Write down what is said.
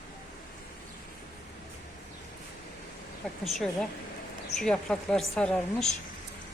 Bakın şöyle şu yapraklar sararmış.